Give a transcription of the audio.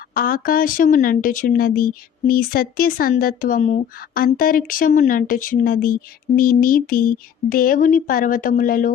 ఆకాశమునంటుచున్నది, నీ సత్యసంధత్వము అంతరిక్షమునంటుచున్నది. నీ నీతి దేవుని పర్వతములలో.